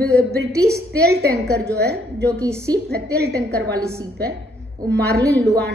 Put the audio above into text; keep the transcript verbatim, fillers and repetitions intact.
British तेल tanker जो है, जो कि शिप है, तेल टैंकर वाली शिप है, वो मार्लिन लुआंडा।